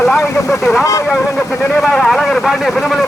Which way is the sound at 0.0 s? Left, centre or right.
Centre.